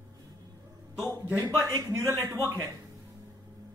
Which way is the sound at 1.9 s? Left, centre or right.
Right.